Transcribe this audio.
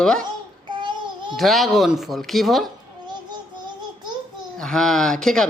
বাবা? ড্রাগন ফল। কি ফল? হ্যাঁ, কে খাবে?